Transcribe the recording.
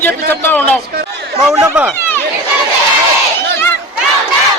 చెప్పి చెప్తా ఉన్నాం. బాగుండమ్మా.